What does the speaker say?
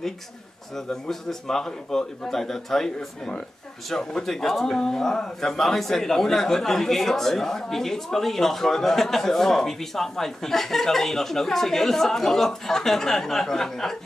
Nichts, sondern dann muss er das machen über deine Datei öffnen. Das ist ja auch Ding, dass du, da mache ich seit Monaten Bilder für euch. Wie geht's Berliner? Ja. Wie sagt man, die Berliner Schnauze, gell, sagen wir doch.